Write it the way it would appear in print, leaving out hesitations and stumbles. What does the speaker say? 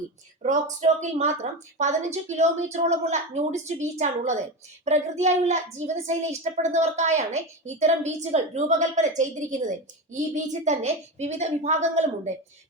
Rock സ്റ്റോക്കിൽ മാത്രം 15 കിലോമീറ്ററോളമുള്ള ന്യൂഡിസ്റ്റ് ബീച്ചാണുള്ളത്. പ്രകൃതിയായുള്ള ജീവിതശൈലി ഇഷ്ടപ്പെടുന്നവർക്കായാണ് ഇത്തരം ബീച്ചുകൾ രൂപകൽപ്പന ചെയ്തിരിക്കുന്നത്. ഈ ബീച്ചിൽ തന്നെ വിവിധ വിഭാഗങ്ങളുമുണ്ട്.